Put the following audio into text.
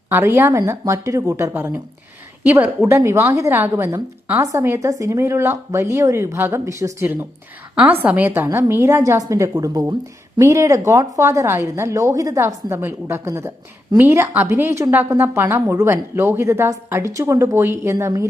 അറിയാമെന്ന് മറ്റൊരു കൂട്ടർ പറഞ്ഞു. ഇവർ ഉടൻ വിവാഹിതരാകുമെന്നും ആ സമയത്ത് സിനിമയിലുള്ള വലിയ ഒരു വിഭാഗം വിശ്വസിച്ചിരുന്നു. ആ സമയത്താണ് മീര ജാസ്മിന്റെ കുടുംബവും മീരയുടെ ഗോഡ് ഫാദർ ആയിരുന്ന ലോഹിതദാസും തമ്മിൽ ഉടക്കുന്നത്. മീര അഭിനയിച്ചുണ്ടാക്കുന്ന പണം മുഴുവൻ ലോഹിതദാസ് അടിച്ചുകൊണ്ടുപോയി എന്ന് മീര